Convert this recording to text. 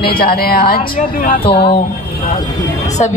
जा रहे हैं आज, तो सभी।